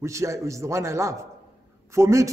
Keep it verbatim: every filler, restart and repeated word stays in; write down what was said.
which, I, which is the one I love. For me to